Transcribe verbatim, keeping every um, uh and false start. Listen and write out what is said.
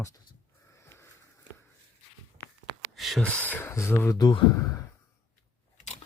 Сейчас заведу.